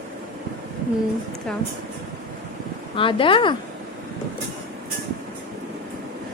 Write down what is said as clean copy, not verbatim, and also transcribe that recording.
খাও। আদা।